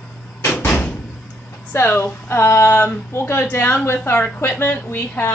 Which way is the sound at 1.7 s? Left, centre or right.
Left.